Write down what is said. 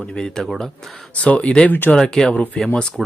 Nivedita Gowda. So ಇದೇ ವಿಚಾರಕ್ಕೆ ಅವರು ಫೇಮಸ್ ಕೂಡ.